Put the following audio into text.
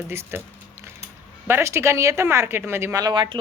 दिसतं. बऱ्याच ठिकाणी येतं मार्केटमध्ये. मला वाटलं.